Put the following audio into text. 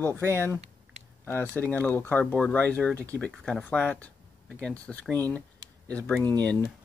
Volt fan, sitting on a little cardboard riser to keep it kind of flat against the screen, is bringing in